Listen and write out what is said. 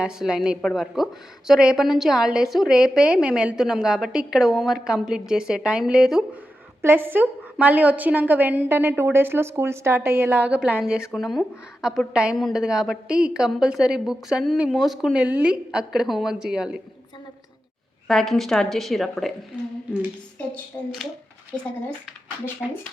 క్లాసులు అయినాయి ఇప్పటి వరకు. సో రేపటి నుంచి హాలిడేస్. రేపే మేము వెళ్తున్నాం కాబట్టి ఇక్కడ హోంవర్క్ కంప్లీట్ చేసే టైం లేదు. ప్లస్ మళ్ళీ వచ్చినాక వెంటనే 2 డేస్లో స్కూల్ స్టార్ట్ అయ్యేలాగా ప్లాన్ చేసుకున్నాము. అప్పుడు టైం ఉండదు కాబట్టి కంపల్సరీ బుక్స్ అన్నీ మోసుకుని వెళ్ళి అక్కడ హోంవర్క్ చేయాలి. ప్యాకింగ్ స్టార్ట్ చేసిర్రు అప్పుడే. Sketch pens, pastel colours, brush pens.